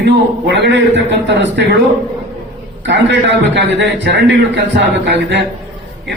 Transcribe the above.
ಇನ್ನು ಒಳಗಡೆ ಇರತಕ್ಕಂಥ ರಸ್ತೆಗಳು ಕಾಂಕ್ರೀಟ್ ಆಗಬೇಕಾಗಿದೆ, ಚರಂಡಿಗಳು ಕೆಲಸ ಆಗಬೇಕಾಗಿದೆ.